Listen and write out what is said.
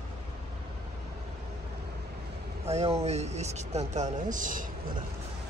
Aionway eskidan tanish mana.